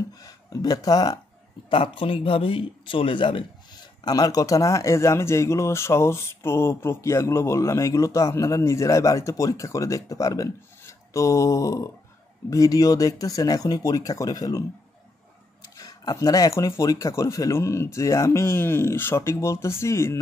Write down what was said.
ব্যথা তাৎক্ষণিকভাবেই চলে যাবে। আমার কথা না, এই যে আমি যেইগুলো সহজ প্রক্রিয়াগুলো বললাম, এগুলো তো আপনারা নিজেরাই বাড়িতে পরীক্ষা করে দেখতে পারবেন। তো ভিডিও দেখতেছেন, এখনই পরীক্ষা করে ফেলুন। আপনারা এখনই পরীক্ষা করে ফেলুন যে আমি সঠিক বলতেছি।